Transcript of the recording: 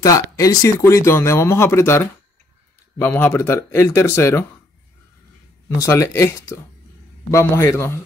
Está el circulito donde vamos a apretar. Vamos a apretar el tercero. Nos sale esto. Vamos a irnos.